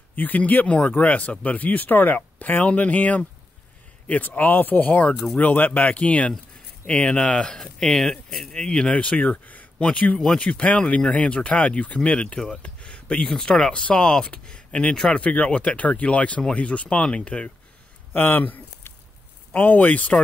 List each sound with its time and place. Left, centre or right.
0.1 s speech: left
4.4 s speech: left
10.1 s speech: centre
10.4 s speech: left
12.6 s a sound: left
13.3 s speech: centre
18.1 s speech: left